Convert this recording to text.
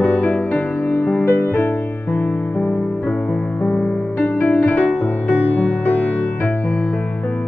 (no speech)